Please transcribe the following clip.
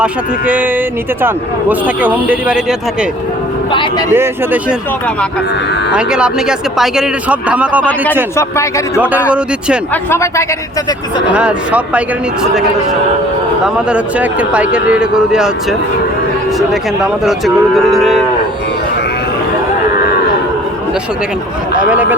বাসা থেকে নিতে চান, বসে থেকে হোম ডেলিভারি দিয়ে থাকে দেশ ও দেশের। আঙ্কেল, আপনি কি আজকে পাইকারি রেটে সব ধামাকা অফার দিচ্ছেন? সব পাইকারি। লটের গরু দিচ্ছেন? আর সবাই পাইকারি দেখতেছে। হ্যাঁ, সব পাইকারি নিচ্ছে। দেখেন দর্শক, দামাদার হচ্ছে, একটা পাইকারি রেটে গরু দেওয়া হচ্ছে। সে দেখেন, দামাদার হচ্ছে গরু ধরে ধরে। দর্শক দেখেন, অ্যাভেলেবেল।